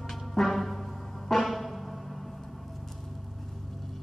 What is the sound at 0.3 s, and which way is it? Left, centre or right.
Music, centre.